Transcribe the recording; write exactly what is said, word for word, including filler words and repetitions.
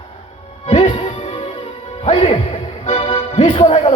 বিষ? হাইরে, বিষ কোথায় গেল?